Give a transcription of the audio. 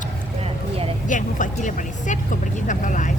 เฮียเลย แย่งของข่อยกินเลยบัดนี้เซ็ตข่อยบ่ได้กินซ้ำเท่าไหร่